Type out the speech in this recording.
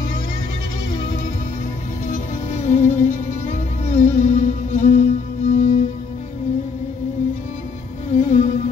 (no speech)